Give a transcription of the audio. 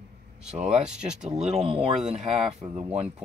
So that's just a little more than half of the 1.